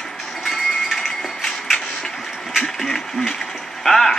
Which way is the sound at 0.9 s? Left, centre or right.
Centre.